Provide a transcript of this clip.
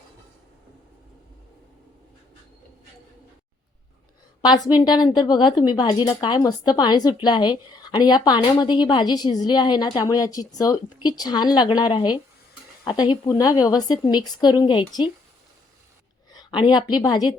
5 मिनिटानंतर बघा तुम्ही भाजीला काय मस्त पाणी सुटलं आहे आणि या पाण्यामध्ये ही भाजी शिजली आहे ना, त्यामुळे याची चव इतकी छान लागणार आहे. आता ही पुन्हा व्यवस्थित मिक्स करून घ्यायची आणि आपली भाजी.